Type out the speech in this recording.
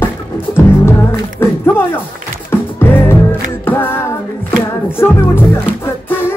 Do right thing. Come on, y'all. Everybody's got it. Show me what you got.